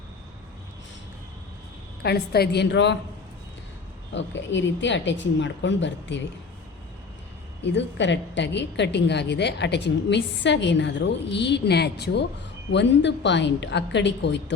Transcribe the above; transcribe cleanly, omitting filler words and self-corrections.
ಕಾಣಿಸ್ತಾ ಇದೆಯೇನ್ರೋ? ಓಕೆ, ಈ ರೀತಿ ಅಟ್ಯಾಚಿಂಗ್ ಮಾಡ್ಕೊಂಡು ಬರ್ತೀವಿ. ಇದು ಕರೆಕ್ಟಾಗಿ ಕಟಿಂಗ್ ಆಗಿದೆ. ಅಟ್ಯಾಚಿಂಗ್ ಮಿಸ್ಸಾಗಿ ಏನಾದರೂ ಈ ನ್ಯಾಚು ಒಂದು ಪಾಯಿಂಟ್ ಆ ಕಡೆಗೆ ಹೋಯ್ತು.